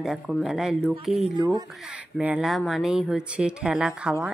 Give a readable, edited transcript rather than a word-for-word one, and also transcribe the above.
দেখো মেলায় লোকেই লোক, মেলা মানেই হচ্ছে ঠেলা খাওয়া।